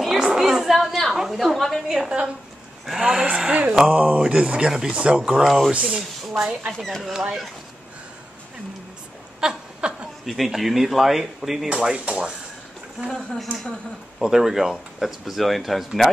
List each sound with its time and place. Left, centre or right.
0.0 s a sound: centre
0.7 s chatter: centre
1.1 s speech: centre
2.0 s speech: centre
3.3 s speech: right; by 5.7 s centre
5.7 s speech: right
6.7 s speech: centre
7.1 s speech: centre
9.4 s a sound: centre
10.2 s speech: centre
13.1 s speech: centre
14.2 s speech: centre